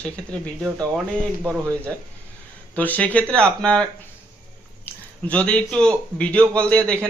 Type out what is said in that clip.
সেক্ষেত্রে ভিডিওটা অনেক বড় হয়ে যায়। তো সেক্ষেত্রে আপনার যদি একটু ভিডিও কল দিয়ে দেখেন।